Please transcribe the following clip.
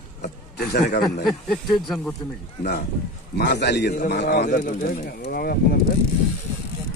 আর টেনশনের কারণ নাই। টেনশন করতে নাকি? না, মাছ আলি গেছে, আমাদের টেনশন নাই।